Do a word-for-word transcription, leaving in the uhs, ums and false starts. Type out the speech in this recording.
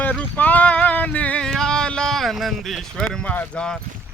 रूपाने आला नंदीश्वर माझा.